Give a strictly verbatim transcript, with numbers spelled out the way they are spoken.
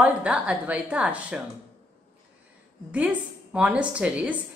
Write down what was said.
The Advaita Ashram. These monasteries